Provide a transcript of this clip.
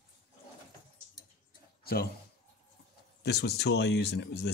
So this was the tool I used, and it was this.